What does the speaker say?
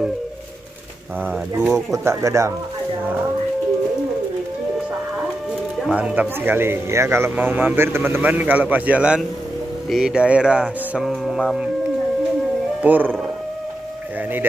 Nah, duo kotak gadang. Nah, mantap sekali ya. Kalau mau mampir teman-teman, kalau pas jalan di daerah Semampur ya, ini.